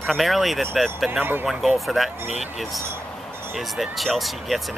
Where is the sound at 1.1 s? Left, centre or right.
Right.